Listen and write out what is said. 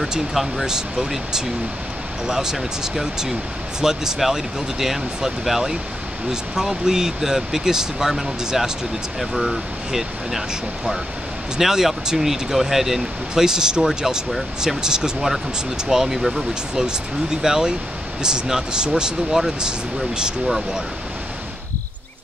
13 Congress voted to allow San Francisco to flood this valley, to build a dam and flood the valley. It was probably the biggest environmental disaster that's ever hit a national park. There's now the opportunity to go ahead and replace the storage elsewhere. San Francisco's water comes from the Tuolumne River, which flows through the valley. This is not the source of the water, this is where we store our water.